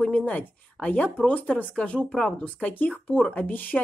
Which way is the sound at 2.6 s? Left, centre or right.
Left.